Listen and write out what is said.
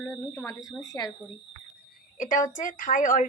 আমি তোমাদের সঙ্গে শেয়ার করি। এটা হচ্ছে থাই।